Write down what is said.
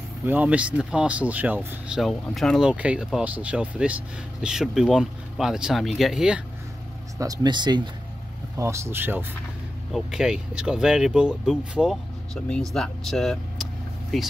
We are missing the parcel shelf, so I'm trying to locate the parcel shelf for this. There should be one by the time you get here. So that's missing the parcel shelf. Okay, it's got a variable boot floor, so it means that piece